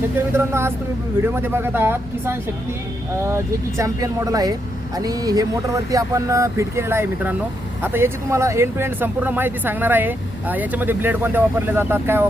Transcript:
शेतकरी मित्रांनो, आज तुम्ही व्हिडिओमध्ये बघत आहात किसान शक्ती, जे की चॅम्पियन मॉडेल आहे आणि हे मोटरवरती आपण फिट केलेलं आहे. मित्रांनो, आता याची तुम्हाला end to end संपूर्ण माहिती सांगणार आहे. याच्यामध्ये ब्लेड कोणत्या वापरले जातात, काय.